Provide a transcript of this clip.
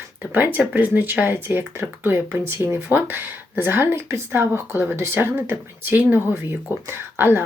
То пенсія призначається, як трактує пенсійний фонд, на загальних підставах, коли ви досягнете пенсійного віку. Але